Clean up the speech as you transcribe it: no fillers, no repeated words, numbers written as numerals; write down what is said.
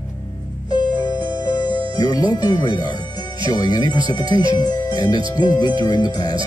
Your local radar showing any precipitation and its movement during the past.